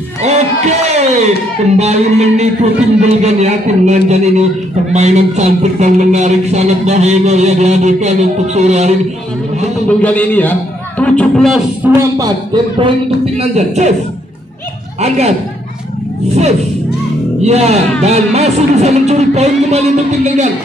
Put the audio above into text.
Oke, kembali menipu tim Delgan ya, tim Nanjan ini. Permainan cantik dan menarik, sangat bahaya ya dihadirkan untuk sore hari ini. Untuk tim Delgan ini ya, 17-24, game point untuk tim Nanjan. Chess, angkat, save. Ya, dan masih bisa mencuri poin kembali untuk tim Delgan.